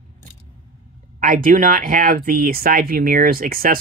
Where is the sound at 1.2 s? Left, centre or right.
Right.